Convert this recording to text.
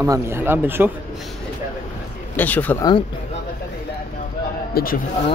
أمامية. الآن بنشوف الآن.